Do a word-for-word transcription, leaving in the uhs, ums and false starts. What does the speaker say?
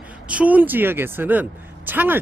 추운 지역에서는 창을